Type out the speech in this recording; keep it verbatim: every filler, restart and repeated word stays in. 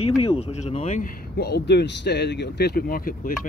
Wheels, which is annoying. What I'll do instead is get on Facebook Marketplace,